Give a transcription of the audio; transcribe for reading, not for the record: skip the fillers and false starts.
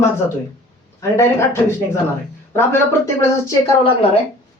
भाग जातोय आणि डायरेक्ट 28 एक जाणार आहे. तर आपल्याला प्रत्येक वेळेस चेक करावं लागणार आहे.